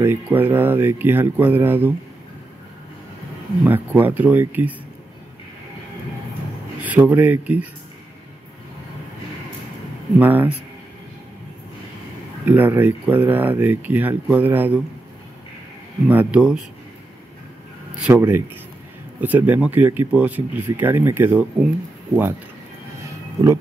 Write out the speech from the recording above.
Raíz cuadrada de x al cuadrado más 4x sobre x más la raíz cuadrada de x al cuadrado más 2 sobre x. Observemos que yo aquí puedo simplificar y me quedó un 4. Por lo